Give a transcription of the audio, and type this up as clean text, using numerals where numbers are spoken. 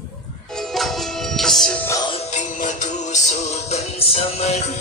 किस भांति मधुसूदन समर।